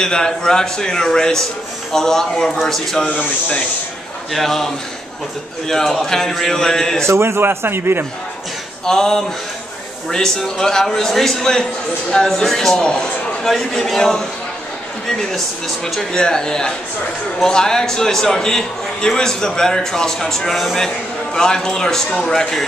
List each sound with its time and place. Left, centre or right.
0.0 s a man's voice: centre
4.3 s a man's voice: centre
5.7 s a man's voice: centre
7.0 s a man's voice: right
8.8 s a man's voice: centre
13.5 s a man's voice: centre